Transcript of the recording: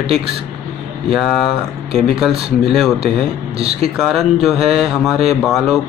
या केमिकल्स मिले होते हैं, जिसके कारण जो है हमारे बालों।